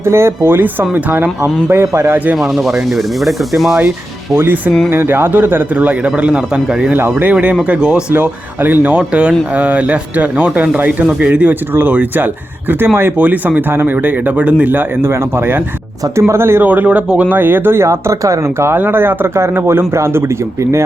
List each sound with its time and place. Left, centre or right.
0.0 s speech: right
2.1 s speech: centre
2.4 s speech: centre
4.4 s speech: right; by 6.9 s centre
6.9 s speech: right
8.1 s speech: right
13.1 s speech: centre
16.6 s speech: centre
17.8 s speech: right